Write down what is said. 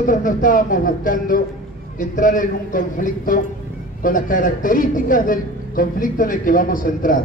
Nosotros no estábamos buscando entrar en un conflicto con las características del conflicto en el que vamos a entrar.